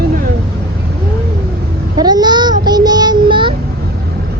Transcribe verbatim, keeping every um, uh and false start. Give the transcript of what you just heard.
Tara na, okay na yan, ma.